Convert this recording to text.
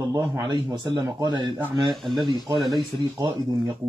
الله عليه وسلم قال للأعمى الذي قال ليس لي قائد.